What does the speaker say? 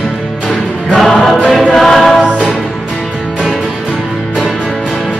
God with us.